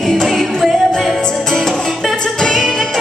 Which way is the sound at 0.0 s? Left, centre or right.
Centre.